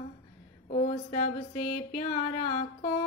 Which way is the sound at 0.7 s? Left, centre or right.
Left.